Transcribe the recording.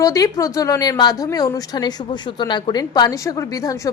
প্রদীপ প্রজ্বলনের মাধ্যমে অনুষ্ঠানের শুভ সূচনা করেন পানিসাগর বিধানসভা।